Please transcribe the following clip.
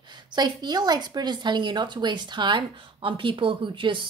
So I feel like Spirit is telling you not to waste time on people who just